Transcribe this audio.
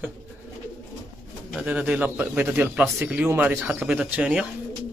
هذا داير البيضة ديال البلاستيك. اليوم غادي تحط البيضة الثانية.